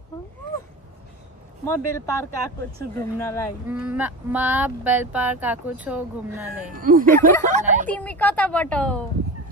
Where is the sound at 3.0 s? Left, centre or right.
Centre.